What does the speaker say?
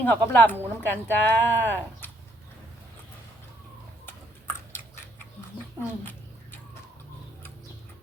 ข้าวกับลาบหมูนำกันจ้า